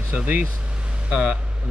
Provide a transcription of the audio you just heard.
So these are